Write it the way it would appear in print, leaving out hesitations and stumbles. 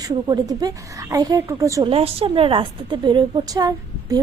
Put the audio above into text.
শুরু করে দিবে। আর এখানে টোটো চলে আসছে, আমরা রাস্তাতে বেরোয় পড়ছি। আর।